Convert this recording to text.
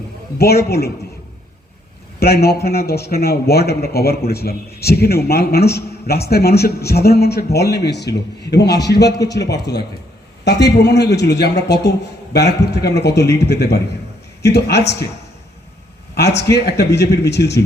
বড় উপলব্ধি। প্রায় 9খানা 10খানা ওয়ার্ড আমরা কভার করেছিলাম, সেখানেও মানুষ রাস্তায় মানুষের, সাধারণ মানুষের ঢল নেমে এসেছিল এবং আশীর্বাদ করছিল পার্থদাকে। তাতেই প্রমাণ হয়ে গেছিল যে আমরা কত ব্যারাকপুর থেকে আমরা কত লিড পেতে পারি। কিন্তু আজকে একটা বিজেপির মিছিল ছিল।